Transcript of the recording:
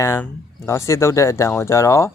နော်။ ဆေးသုတ်တဲ့အတံကိုကျတော့